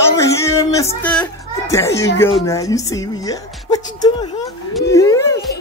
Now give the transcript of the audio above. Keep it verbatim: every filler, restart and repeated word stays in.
Over here, mister. There you go now. You see me, yeah? What you doing, huh? Yeah.